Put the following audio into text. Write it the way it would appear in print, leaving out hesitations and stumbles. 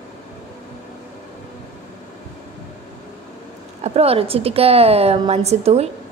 அப்புறம் ஒரு சிட்டிக்கை மஞ்சத்தூள்.